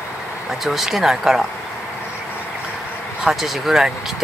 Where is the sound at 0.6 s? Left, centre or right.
Centre.